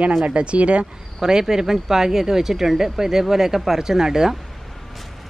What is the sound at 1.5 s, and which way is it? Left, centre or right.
Speech, centre.